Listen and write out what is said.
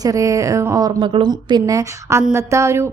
ചെറിയ ഓർമ്മകളും പിന്നെ അന്നത്തെ ആ ഒരു.